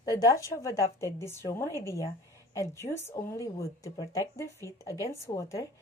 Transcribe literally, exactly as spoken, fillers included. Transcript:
The Dutch have adopted this Roman idea and used only wood to protect their feet against water.